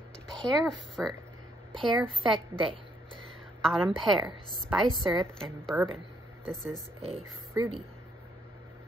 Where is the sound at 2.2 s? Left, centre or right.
Centre.